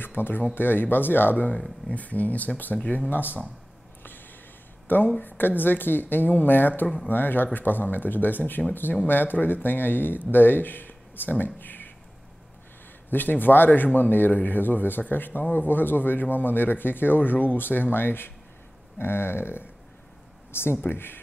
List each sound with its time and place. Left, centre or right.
0.0 s speech: left
4.8 s speech: left
13.1 s speech: left
20.8 s speech: left